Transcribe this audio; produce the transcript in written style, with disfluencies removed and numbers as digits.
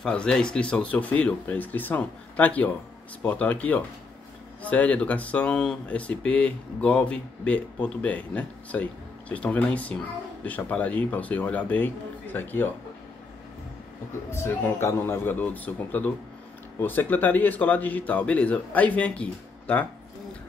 Fazer a inscrição do seu filho, pré-inscrição, tá aqui, ó. Esse portal aqui, ó. Sede Educação SP Gov.br, né? Isso aí. Vocês estão vendo aí em cima. Deixa paradinho para você olhar bem. Isso aqui, ó. Você colocar no navegador do seu computador. O Secretaria Escolar Digital, beleza. Aí vem aqui, tá?